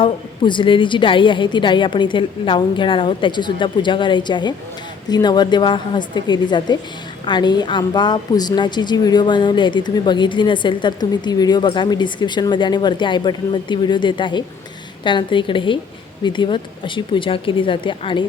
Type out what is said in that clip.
पुजलेली जी डाळी आहे ती डाळी आपण इथे लावून घेणार आहोत. त्याचीसुद्धा पूजा करायची आहे. ती नवरदेवा हस्ते केली जाते. आणि आंबा पूजनाची जी व्हिडिओ बनवली आहे ती तुम्ही बघितली नसेल तर तुम्ही ती व्हिडिओ बघा. मी डिस्क्रिप्शनमध्ये आणि वरती आय बटनमध्ये ती व्हिडिओ देत आहे. त्यानंतर इकडे ही विधिवत अशी पूजा केली जाते आणि.